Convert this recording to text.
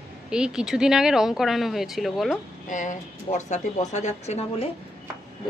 এই কিছুদিন আগে রং করানো হয়েছিল বলো? হ্যাঁ, বর্ষাতে বসা যাচ্ছে না বলে।